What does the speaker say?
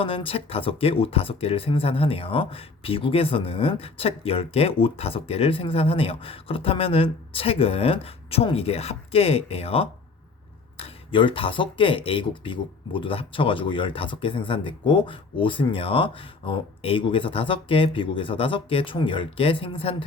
책 5개, 옷 5개를 생산하네요. B국에서는 책 10개, 옷 5개를 생산하네요. 그렇다면은 책은 총 이게 합계예요. 15개 A국, B국 모두 다 합쳐가지고 15개 생산됐고 옷은요, A국에서 5개, B국에서 5개, 총 10개.